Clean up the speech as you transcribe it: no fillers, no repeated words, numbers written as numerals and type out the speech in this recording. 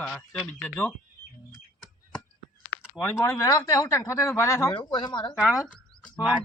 હા, છે બીજે જો. પાણી બોણી વેળો તે હું ઠંઠો તેને ભરે છો. મેળવું પડશે મારે. તાણ.